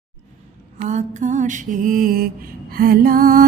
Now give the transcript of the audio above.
আকাশে হেলা।